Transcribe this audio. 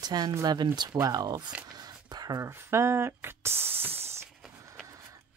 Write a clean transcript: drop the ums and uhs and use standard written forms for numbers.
10, 11, 12. Perfect.